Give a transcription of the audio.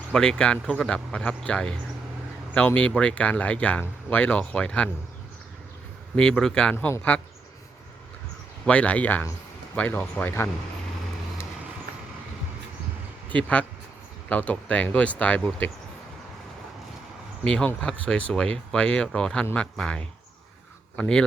บริการทุกระดับประทับใจ เรามีบริการหลายอย่างไว้รอคอยท่าน มีบริการห้องพัก ไว้หลายอย่างไว้รอคอยท่าน ที่พักเราตกแต่งด้วยสไตล์บูติก มีห้องพักสวยๆ ไว้รอท่านมากมาย วันนี้